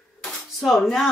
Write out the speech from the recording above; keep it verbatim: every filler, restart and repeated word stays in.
So now.